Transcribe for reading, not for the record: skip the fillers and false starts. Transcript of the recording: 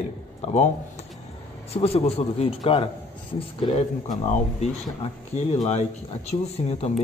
Tá bom? Se você gostou do vídeo, cara, se inscreve no canal, deixa aquele like, ativa o sininho também.